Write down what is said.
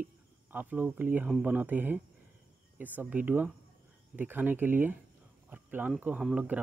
आप लोगों के लिए हम बनाते हैं ये सब वीडियो दिखाने के लिए और प्लान को हम लोग।